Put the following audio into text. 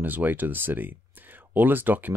On his way to the city. All his documents.